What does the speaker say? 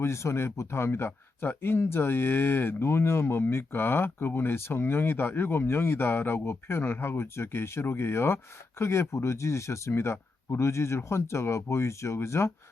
아버지 손에 부탁합니다. 자, 인자의 눈은 뭡니까? 그분의 성령이다, 일곱 영이다 라고 표현을 하고 있죠. 계시록에요. 크게 부르짖으셨습니다. 부르짖을 혼자가 보이죠. 그죠?